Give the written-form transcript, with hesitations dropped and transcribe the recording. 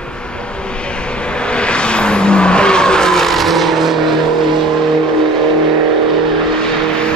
(no speech)